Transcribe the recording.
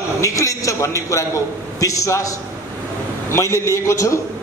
निक्लिन्छ भन्ने कुराको विश्वास मैले लिएको छु।